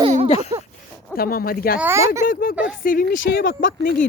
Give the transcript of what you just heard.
Gel. Tamam hadi gel. Bak bak bak bak sevimli şeye bak bak ne geliyor.